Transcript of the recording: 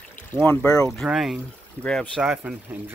One barrel drain, grab siphon and